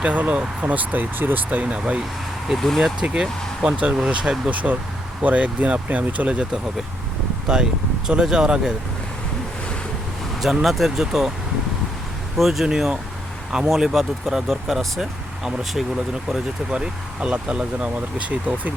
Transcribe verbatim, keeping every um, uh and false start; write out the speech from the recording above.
এটা হলো ক্ষণস্থায়ী, চিরস্থায়ী না ভাই। এই দুনিয়ার থেকে পঞ্চাশ বছর, ষাট বছর পরে একদিন আপনি আমি চলে যেতে হবে। তাই চলে যাওয়ার আগে জান্নাতের যত প্রয়োজনীয় আমল ইবাদত করার দরকার আছে, আমরা সেগুলো যেন করে যেতে পারি। আল্লাহ তাআলা যেন আমাদেরকে সেই তৌফিক।